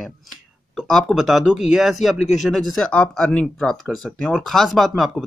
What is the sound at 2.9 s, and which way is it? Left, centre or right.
Speech, left.